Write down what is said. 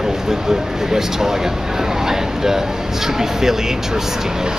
With the Wests Tiger, and it should be fairly interesting.